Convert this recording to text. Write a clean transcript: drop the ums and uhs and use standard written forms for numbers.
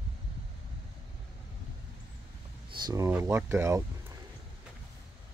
So I lucked out.